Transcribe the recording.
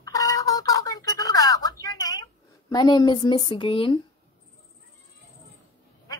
Okay, who told him to do that? What's your name? My name is Miss Green. Miss